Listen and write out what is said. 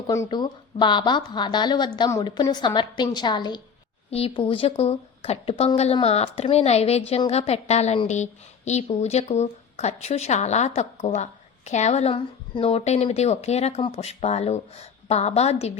అనుకుంటూ బాబా పాదాల వద్ద ముడుపును సమర్పించాలి. ఈ పూజకు కట్టుపొంగలు మాత్రమే నైవేద్యంగా పెట్టాలండి. ఈ పూజకు ఖర్చు చాలా తక్కువ. కేవలం 108 ఒకే రకం పుష్పాలు. బాబా దివ్య.